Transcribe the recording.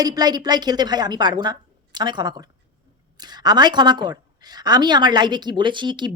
Reply reply খেলতে ভাই আমি পারবো না, আমায় ক্ষমা কর, আমায় ক্ষমা কর। আমি আমার লাইভে কি বলেছি, কি।